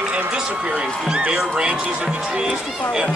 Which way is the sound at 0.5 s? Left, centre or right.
Right.